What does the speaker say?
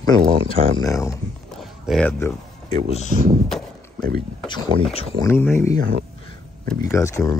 It's been a long time now. They had the, it was maybe 2020, maybe. I don't, maybe you guys can remember.